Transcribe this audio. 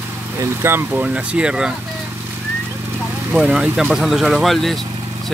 El campo en la sierra. Bueno, ahí están pasando ya los baldes.